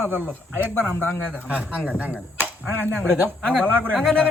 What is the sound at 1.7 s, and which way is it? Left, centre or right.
Speech, centre.